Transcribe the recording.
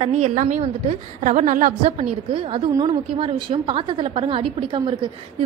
தண்ணி எல்லாமே வந்துட்டு ரவை நல்லா அப்சர்வ் பண்ணியிருக்கு. அது இன்னொன்று முக்கியமான விஷயம், பாத்திரத்தில் பாருங்கள் அடி பிடிக்காமல் இருக்குது.